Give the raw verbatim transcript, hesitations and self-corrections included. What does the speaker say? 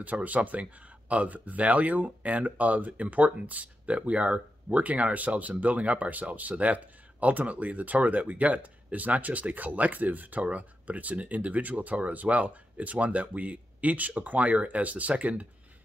The Torah something of value and of importance, that we are working on ourselves and building up ourselves so that ultimately the Torah that we get is not just a collective Torah, but it's an individual Torah as well. It's one that we each acquire as the second.